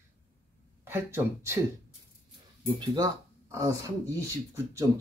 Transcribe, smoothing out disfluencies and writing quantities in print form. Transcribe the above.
8.7, 높이가 29.